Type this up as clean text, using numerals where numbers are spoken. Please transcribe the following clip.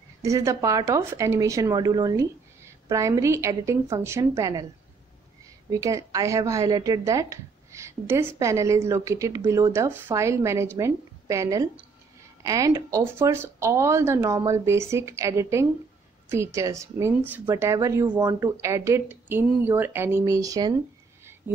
This is the part of animation module only. Primary editing function panel. I have highlighted that this panel is located below the file management panel and offers all the normal basic editing features. Means whatever you want to edit in your animation,